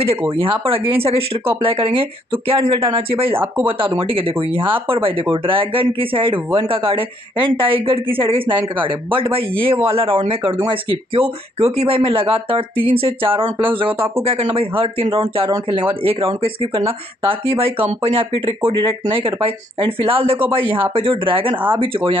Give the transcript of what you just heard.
देखो यहाँ पर अगेन से अगर ट्रिक को अप्लाई करेंगे तो क्या रिजल्ट आना चाहिए भाई आपको बता दूंगा, ठीक है। देखो यहाँ पर भाई देखो ड्रैगन की साइड 1 का कार्ड है एंड टाइगर की साइड 9 का कार्ड है, बट भाई ये वाला राउंड मैं कर दूंगा स्किप। क्यों? क्योंकि भाई मैं लगातार 3 से 4 राउंड प्लस हो जाएगा, तो आपको क्या करना भाई हर 3 राउंड 4 राउंड खेलने के बाद एक राउंड को स्किप करना, ताकि भाई कंपनी आपकी ट्रिक को डिटेक्ट नहीं कर पाए। एंड फिलहाल देखो भाई यहाँ पे जो ड्रैगन आ भी चुका है,